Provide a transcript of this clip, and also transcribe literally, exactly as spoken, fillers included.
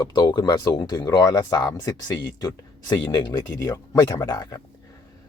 บโตขึ้นมาสูงถึงร้อยละ สามสิบสี่จุดสี่หนึ่ง เลยทีเดียว ไม่ธรรมดาครับ